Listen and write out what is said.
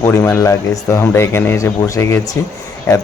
পরিমাণ লাগেজ। তো আমরা এখানে এসে বসে গেছি।